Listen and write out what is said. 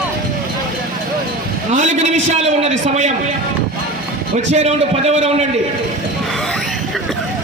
4 నిమిషాలు ఉన్నది సమయం. వచ్చే రౌండ్ 10వ రౌండ్ అండి.